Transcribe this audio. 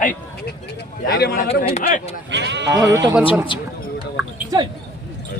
ಯೂಟ್ಯೂಬಲ್ಲಿ ಬರುತ್ತೆ.